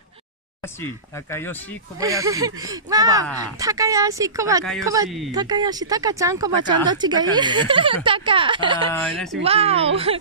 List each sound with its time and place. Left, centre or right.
0.6 s speech: centre
2.0 s speech: centre
4.6 s speech: centre
9.0 s speech: centre
9.4 s speech: centre